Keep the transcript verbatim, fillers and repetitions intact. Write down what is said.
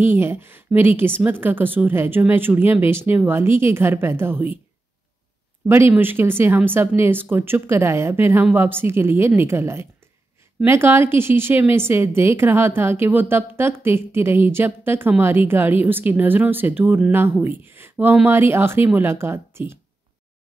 है, मेरी किस्मत का कसूर है जो मैं चूड़ियाँ बेचने वाली के घर पैदा हुई। बड़ी मुश्किल से हम सब ने इसको चुप कराया, फिर हम वापसी के लिए निकल आए। मैं कार के शीशे में से देख रहा था कि वो तब तक देखती रही जब तक हमारी गाड़ी उसकी नज़रों से दूर ना हुई। वो हमारी आखिरी मुलाकात थी।